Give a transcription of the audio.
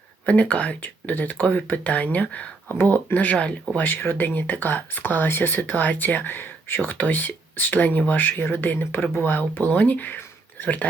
Виникають додаткові питання, або, на жаль, у вашій родині така склалася ситуація, що хтось з членів вашої родини перебуває у полоні, звертайтеся.